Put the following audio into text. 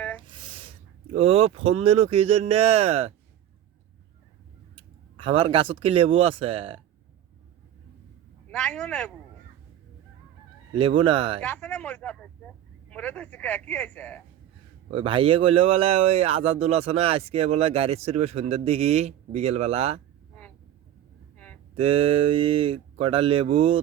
ও phone Dinu কি জন্য? আমার গাছত কি লেবু আছে? নাইও নেবু। লেবু নাই? গাছে না মরে যাচ্ছে, মরে যাচ্ছে। কে কি হয়েছে? ওই ভাইয়ে কইলো বলে ওই আজাদুল আছে না, আজকে বলে গাড়ি চড়বে সন্ধ্যার দিকে বিকেল বেলা। তে ওই কটা লেবু।